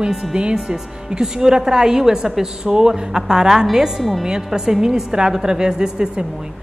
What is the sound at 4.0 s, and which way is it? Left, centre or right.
Speech, centre.